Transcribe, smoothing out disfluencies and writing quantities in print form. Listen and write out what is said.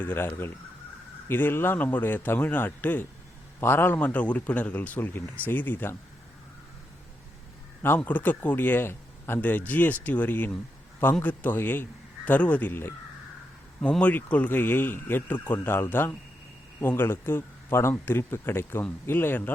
வருகிறார்கள். இதெல்லாம் நம்முடைய தமிழ்நாட்டு பாராளுமன்ற உறுப்பினர்கள் சொல்கின்ற செய்திதான். நாம் கொடுக்கக்கூடிய அந்த GST வரியின் பங்கு தொகையை தருவதில்லை. மும்மொழிக் கொள்கையை ஏற்றுக்கொண்டால்தான் உங்களுக்கு பணம் திருப்பி கிடைக்கும், இல்லை என்றால்.